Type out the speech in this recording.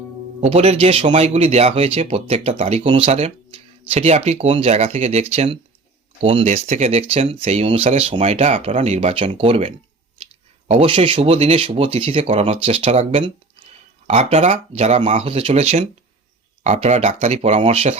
ওপরের যে সময়গুলি দেওয়া হয়েছে প্রত্যেকটা তারিখ অনুসারে, সেটি আপনি কোন জায়গা থেকে দেখছেন, কোন দেশ থেকে দেখছেন, সেই অনুসারে সময়টা আপনারা নির্বাচন করবেন। অবশ্যই শুভ দিনে শুভ তিথিতে করানোর চেষ্টা রাখবেন। আপনারা যারা মা হতে চলেছেন, আপনারা ডাক্তারি পরামর্শে।